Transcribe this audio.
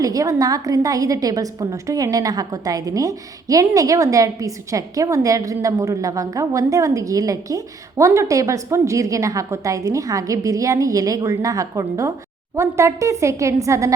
ಅಲ್ಲಿಗೆ ಒಂದು 4ರಿಂದ 5 ಟೇಬಲ್ ಸ್ಪೂನಷ್ಟು ಎಣ್ಣೆನ ಹಾಕೋತಾ ಇದ್ದೀನಿ. ಎಣ್ಣೆಗೆ ಒಂದೆರಡು ಪೀಸು ಚಕ್ಕೆ, ಒಂದೆರಡರಿಂದ 3 ಲವಂಗ, ಒಂದೇ ಒಂದು ಏಲಕ್ಕಿ, 1 ಟೇಬಲ್ ಸ್ಪೂನ್ ಜೀರಿಗೆನ ಹಾಕೋತಾ ಇದ್ದೀನಿ. ಹಾಗೆ ಬಿರಿಯಾನಿ ಎಲೆಗಳನ್ನ ಹಾಕ್ಕೊಂಡು ಒಂದು 30 ಸೆಕೆಂಡ್ಸ್ ಅದನ್ನು.